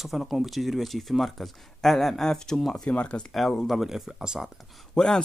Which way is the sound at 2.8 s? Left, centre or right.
Left.